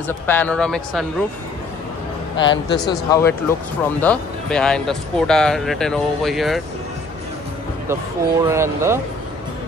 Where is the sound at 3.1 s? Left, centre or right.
Centre.